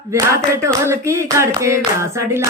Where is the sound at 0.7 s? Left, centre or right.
Centre.